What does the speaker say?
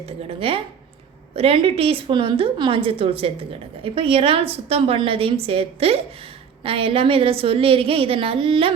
சேர்த்துக்கிடுங்க. 2 teaspoon வந்து மஞ்சத்தூள் சேர்த்துக்கிடுங்க. இப்போ இறால் சுத்தம் பண்ணதையும் சேர்த்து நான் எல்லாமே இதில் சொல்லியிருக்கேன். இதை நல்லா